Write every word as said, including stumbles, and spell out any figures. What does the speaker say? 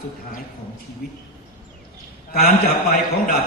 สุดท้ายของชีวิต การจากไปของดาบ